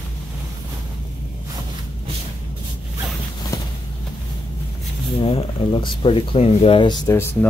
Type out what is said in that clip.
Yeah, it looks pretty clean, guys. There's no